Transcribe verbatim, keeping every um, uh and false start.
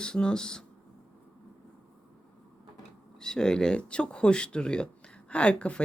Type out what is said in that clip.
Şöyle çok hoş duruyor. Her kafa.